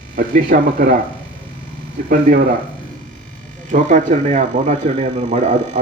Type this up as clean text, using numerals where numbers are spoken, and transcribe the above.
ಅಗ್ನಿಶಾಮಕರ ಸಿಬ್ಬಂದಿಯವರ ಶೋಕಾಚರಣೆಯ ಮೌನಾಚರಣೆಯನ್ನು.